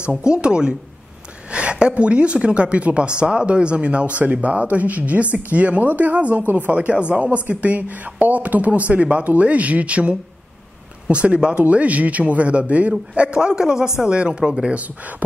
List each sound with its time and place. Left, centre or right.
0.1 s a woman's voice: centre
14.8 s speech: right